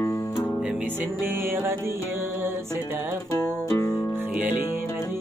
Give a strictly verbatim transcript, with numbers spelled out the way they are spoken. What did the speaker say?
ميسني غادي ستعفو خيالي.